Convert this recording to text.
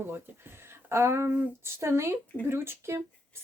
Лоті. Штани, брючки.